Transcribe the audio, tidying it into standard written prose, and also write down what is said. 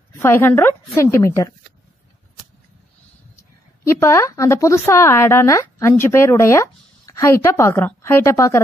500 centimeter. இப்போ அந்த புதுசாக ஆடான அஞ்சு பேருடைய ஹைட்டை பார்க்குறோம். ஹைட்டை பார்க்கறது.